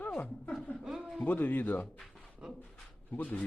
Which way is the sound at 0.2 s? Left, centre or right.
Left.